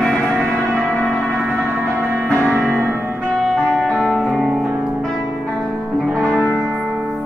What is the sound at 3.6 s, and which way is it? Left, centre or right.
Music, centre.